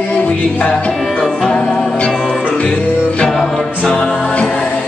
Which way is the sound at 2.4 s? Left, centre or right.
Left.